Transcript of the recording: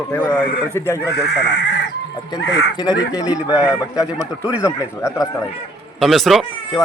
ಇದು ಪ್ರಸಿದ್ಧಿಯಾಗಿರೋ ದೇವಸ್ಥಾನ. ಅತ್ಯಂತ ಹೆಚ್ಚಿನ ರೀತಿಯಲ್ಲಿ ಇಲ್ಲಿ ಭಕ್ತಾದಿ ಮತ್ತು ಟೂರಿಸಂ ಪ್ಲೇಸ್, ಯಾತ್ರಾ ಸ್ಥಳ ಇದು. ತಮ್ಮ ಹೆಸರು? ಶಿವ.